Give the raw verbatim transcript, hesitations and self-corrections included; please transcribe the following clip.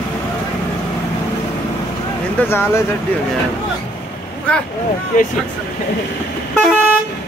यिन त जालै चड्डी हो यार। केसी।